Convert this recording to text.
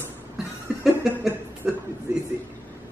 It's easy.